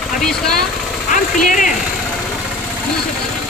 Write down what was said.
अभी इसका आंख क्लियर है।